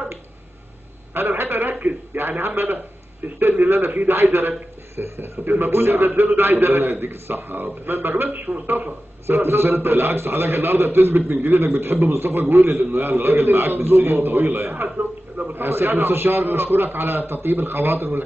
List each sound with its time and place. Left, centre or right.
1.1 s a man's voice: right
15.0 s a sound: right
15.5 s a man's voice: right